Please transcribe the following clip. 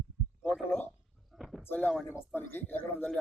తోటలో చల్లామండి. మొత్తానికి ఎకరం చల్లాము.